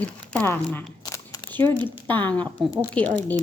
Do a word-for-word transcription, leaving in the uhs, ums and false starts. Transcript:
Ta nga. Sure gid ta nga kung okay or di.